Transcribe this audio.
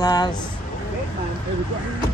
Mas.